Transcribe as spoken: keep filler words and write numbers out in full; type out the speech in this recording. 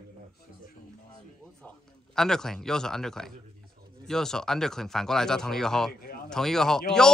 Undercling，右手 undercling，右手 undercling，反过来抓同一个 hole，同一个 hole，右。